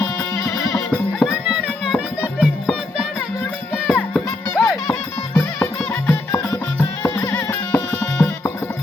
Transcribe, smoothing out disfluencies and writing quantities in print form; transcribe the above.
நடந்த பின்ன சடகுடுங்க.